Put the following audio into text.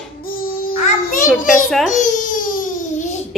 छोटंसं.